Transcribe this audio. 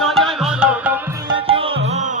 গাঁজায় ভালো দম দিয়েছো।